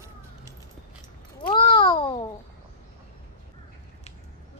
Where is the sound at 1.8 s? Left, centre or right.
Left.